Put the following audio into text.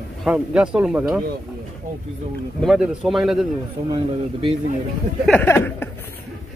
Ha, gaz solinmagan, ha? Yo'q, yo'q. 600 dollar. Nima dedi? Solmanglar dedi. Solmanglar dedi, benzin.